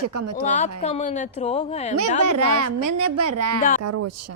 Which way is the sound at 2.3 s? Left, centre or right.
Right.